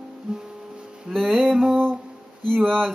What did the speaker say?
礼も言わ。